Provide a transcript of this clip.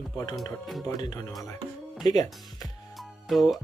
Important होने वाला है, ठीक है। तो।